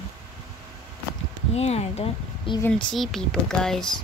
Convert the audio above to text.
Yeah, I don't even see people, guys.